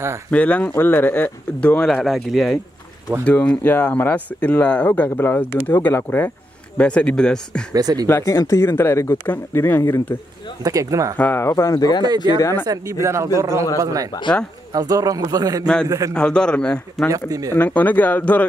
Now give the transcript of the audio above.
Meelan walare e doon la dhaa geliyay. Doon yaa maraas ilaa hoggaa ka bilaawda doonta hogga laa kuree beesa dhibadaas. Beesa dhibadaas. Laakiin inta hirinta la godkan dhiringan hirinta. Inta ka egdama. Ha, hofaan degaan fiiriyana. Beesan dhiibadaan $1 ku badnayn. Ha? $1 ku badnayn. Ma $1 ma. Nan onaga $1.